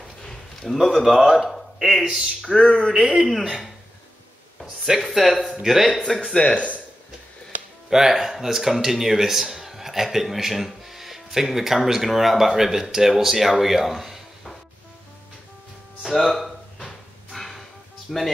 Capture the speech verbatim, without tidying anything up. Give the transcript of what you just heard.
The motherboard is screwed in. Success, great success. Right, let's continue this epic mission. I think the camera's gonna run out of battery, but uh, we'll see how we get on. So, as many